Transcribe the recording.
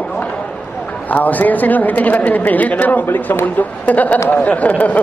Ah, sige, sige lang, hindi kita pinipilit. Hindi ka na Pero makabalik sa mundo.